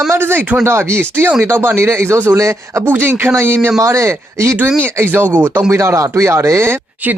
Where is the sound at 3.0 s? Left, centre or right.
Right.